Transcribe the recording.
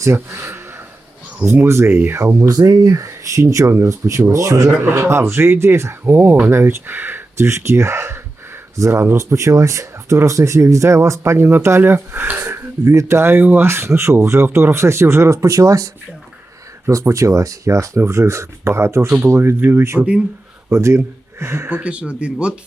В музеї. А в музеї ще нічого не розпочалося. Чи вже? А, вже йде. О, навіть трішки зарано розпочалась автограф-сесія. Вітаю вас, пані Наталя. Вітаю вас. Ну що, вже автограф-сесія вже розпочалась? Розпочалась, ясно, вже багато вже було відвідувачів. Один. Один. Поки що один. От.